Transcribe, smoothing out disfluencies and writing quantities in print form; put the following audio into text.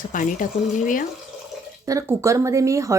पाणी टाकून घेऊया. तर कुकरमध्ये मी